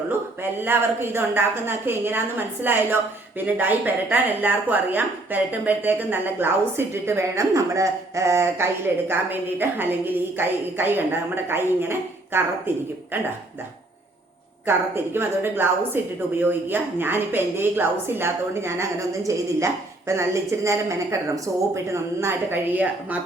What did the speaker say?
ഉള്ളൂ. അപ്പം എല്ലാവർക്കും ഇത് ഉണ്ടാക്കുന്നതൊക്കെ എങ്ങനെയാന്ന് മനസ്സിലായല്ലോ. പിന്നെ ഡൈ പുരട്ടാൻ എല്ലാവർക്കും അറിയാം. പുരട്ടുമ്പോഴത്തേക്കും നല്ല ഗ്ലൗസ് ഇട്ടിട്ട് വേണം നമ്മൾ കയ്യിലെടുക്കാൻ വേണ്ടിയിട്ട്. അല്ലെങ്കിൽ ഈ കൈ കണ്ട നമ്മുടെ കൈ ഇങ്ങനെ കറുത്തിരിക്കും, കണ്ടോ, ഇതാ കറുത്തിരിക്കും. അതുകൊണ്ട് ഗ്ലൗസ് ഇട്ടിട്ട് ഉപയോഗിക്കുക. ഞാനിപ്പോൾ എന്റെ ഈ ഗ്ലൗസ് ഇല്ലാത്തതുകൊണ്ട് ഞാൻ അങ്ങനെ ഒന്നും ചെയ്തില്ല. ഇപ്പം നല്ല ഇച്ചിരി നേരം മെനക്കെടണം, സോപ്പിട്ട് നന്നായിട്ട് കഴുകിയ.